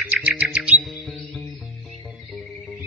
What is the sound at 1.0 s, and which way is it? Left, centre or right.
Music, centre.